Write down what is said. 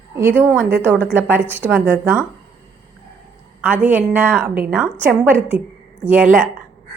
இதுவும் வந்து தோட்டத்தில் பறிச்சுட்டு வந்தது தான். அது என்ன அப்படின்னா செம்பருத்தி இலை.